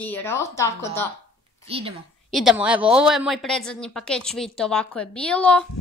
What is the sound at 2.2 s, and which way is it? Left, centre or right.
A woman's voice, centre.